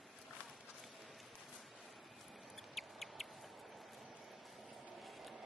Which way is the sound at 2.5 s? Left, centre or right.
Centre.